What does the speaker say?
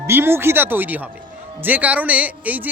বিমুখিতা তৈরি হবে। যে কারণে এই যে।